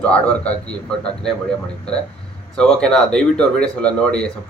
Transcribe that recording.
Hard work ಹಾಕಿ, effort ಹಾಕಿನೇ video ಮಾಡಿರ್ತಾರೆ. So ಓಕೆನಾ? ದಯವಿಟ್ಟು ಅವ್ರ ವೀಡಿಯೋಸ್ ಎಲ್ಲ ನೋಡಿ.